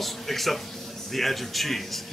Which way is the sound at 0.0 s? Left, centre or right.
Centre.